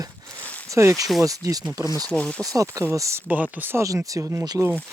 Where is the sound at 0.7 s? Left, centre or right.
Right.